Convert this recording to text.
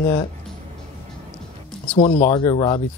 That. It's one Margot Robbie.